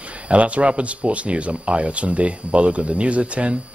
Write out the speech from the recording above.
And that's a wrap on sports news. I'm Ayotunde Balogun. The news at 10.